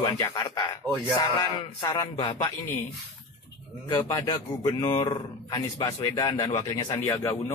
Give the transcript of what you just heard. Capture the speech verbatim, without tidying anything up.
Jakarta. Oh, iya. Saran saran Bapak ini hmm. kepada Gubernur Anies Baswedan dan wakilnya Sandiaga Uno.